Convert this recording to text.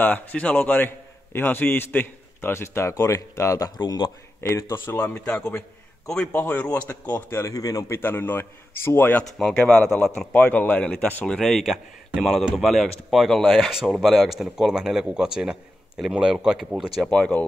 Tää sisälokari, ihan siisti, tai siis tää kori täältä, runko, ei nyt oo sellainen mitään kovin, kovin pahoja ruostekohtia, eli hyvin on pitänyt noin suojat. Mä oon keväällä tämän laittanut paikalleen, eli tässä oli reikä, niin mä laitoin ton väliaikaisesti paikalleen ja se on ollut väliaikaisesti nyt 3-4 kuukautta siinä. Eli mulla ei ollut kaikki pultit siellä paikallaan.